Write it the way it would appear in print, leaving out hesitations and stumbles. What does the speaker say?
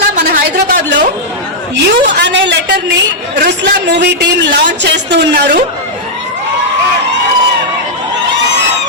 మన హైదరాబాద్ లో యూ అనే లెటర్ ని Ruslan movie team launch చేస్తూ ఉన్నారు.